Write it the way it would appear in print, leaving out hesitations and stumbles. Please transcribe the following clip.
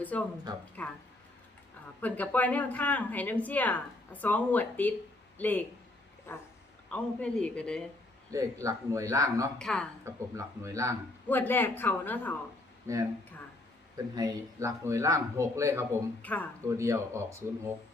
ผู้ชม ครับ ค่ะเพิ่นก็ปล่อยแนวทางให้น้ำเชี่ยสองงวดติดเลขเอาเพลีก็ได้ เลขหลักหน่วยล่างเนาะ ค่ะ ครับผมหลักหน่วยล่าง งวดแรกเขาเนาะเถา แมน ค่ะ เป็นให้หลักหน่วยล่าง6เลยครับผม ค่ะ ตัวเดียวออก06